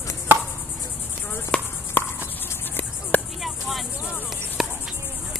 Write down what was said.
We have one.